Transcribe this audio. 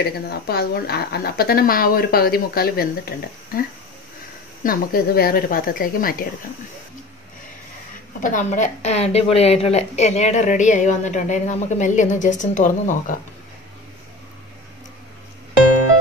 എടുക്കുന്നത്. അപ്പോൾ അതുകൊണ്ട് അപ്പം തന്നെ മാവ് ഒരു പകുതി മുക്കാൽ വെന്തിട്ടുണ്ട്. നമുക്കിത് വേറൊരു പാത്രത്തിലേക്ക് മാറ്റിയെടുക്കാം. അപ്പോൾ നമ്മുടെ അടിപൊളിയായിട്ടുള്ള ഇലയുടെ റെഡിയായി വന്നിട്ടുണ്ട്. ഇനി നമുക്ക് മെല്ലെ ഒന്ന് ജസ്റ്റ് ഒന്ന് തുറന്ന് നോക്കാം.